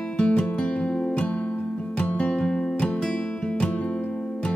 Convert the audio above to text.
(no speech)